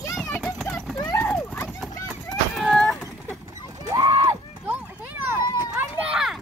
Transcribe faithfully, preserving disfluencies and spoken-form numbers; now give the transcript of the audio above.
Yeah, I just got through! I just got through! Uh, yes! Don't hit us! I'm not!